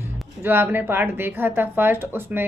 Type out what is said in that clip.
जो आपने पार्ट देखा था फर्स्ट, उसमें।